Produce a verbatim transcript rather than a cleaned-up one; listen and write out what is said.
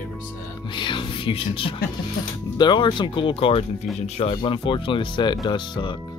Favorite set. Yeah, Fusion Strike. There are some cool cards in Fusion Strike, but unfortunately the set does suck.